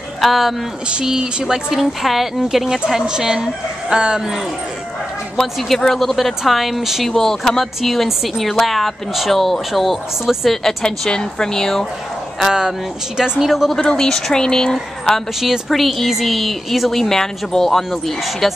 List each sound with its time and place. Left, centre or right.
0.2 s speech: centre
0.8 s speech: centre
5.4 s speech: centre
7.1 s a woman's voice: centre
12.4 s speech: centre
13.8 s a woman's voice: centre
15.7 s speech: centre